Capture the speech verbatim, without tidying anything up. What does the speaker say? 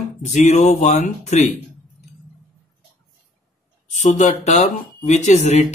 zero one three. So the term which is written.